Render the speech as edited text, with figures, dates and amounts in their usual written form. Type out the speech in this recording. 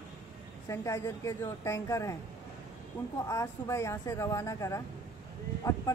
Sanitiser के जो tanker हैं उनको आज सुबह यहाँ से रवाना करा और।